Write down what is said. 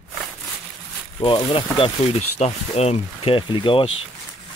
Right, I'm going to have to go through this stuff carefully, guys.